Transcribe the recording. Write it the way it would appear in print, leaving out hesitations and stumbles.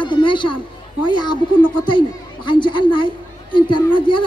Hadda meeshaan hooyo aabbo ku noqotayna waxaan jecelnahay internetyada.